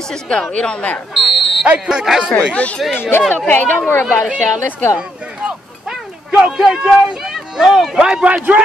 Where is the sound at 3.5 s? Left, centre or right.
Left.